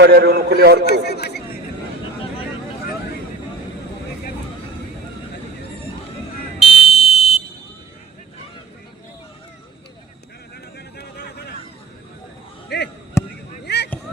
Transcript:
অনুকূলে অর্ক।